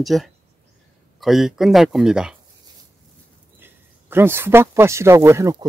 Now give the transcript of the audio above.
이제 거의 끝날 겁니다. 그럼 수박밭이라고 해놓고.